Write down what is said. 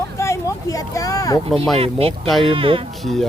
หมกไก่ หมกเขียดจ้า หมกหน่อไม้ หมกไก่ หมกเขีย